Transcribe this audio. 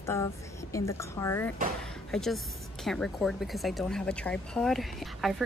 Stuff in the car. I just can't record because I don't have a tripod. I